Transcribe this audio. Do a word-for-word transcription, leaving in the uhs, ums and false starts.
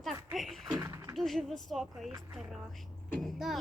Так, дуже високо і страшно. Да.